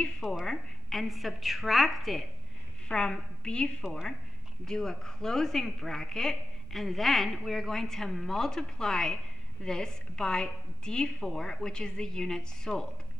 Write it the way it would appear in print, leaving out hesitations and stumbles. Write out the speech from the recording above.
D4 and subtract it from B4, do a closing bracket, and then we're going to multiply this by D4, which is the units sold.